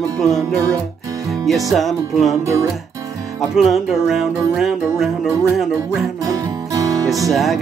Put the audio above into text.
A plunderer. Yes, I'm a plunderer. I plunder round, around, around, around, around. Yes, I